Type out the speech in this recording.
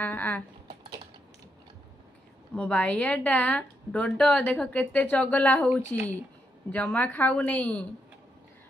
ଆ। ମୋ ବାଇଆଟା ଡୋଡ ଦେଖ କେତେ ଚଗଲା ହଉଛି, ଜମା ଖାଉନେଇ।